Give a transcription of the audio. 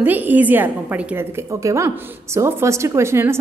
வந்து ஈஸியாக இருக்கும் படிக்கிறதுக்கு. ஓகேவா? So first question என்ன?